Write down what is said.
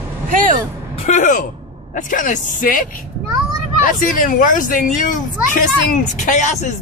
Poo. Poo. That's kind of sick. No, what about That's even worse than you kissing Chaos's.